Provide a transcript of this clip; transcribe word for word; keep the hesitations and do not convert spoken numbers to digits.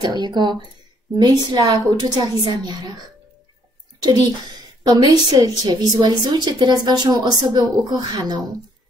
O jego myślach, uczuciach i zamiarach. Czyli pomyślcie, wizualizujcie teraz Waszą osobę ukochaną.